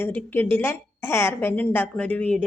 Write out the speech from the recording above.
ഒരു കിടിലൻ hair band ഉണ്ടാക്കുന്ന ഒരു വീഡിയോ.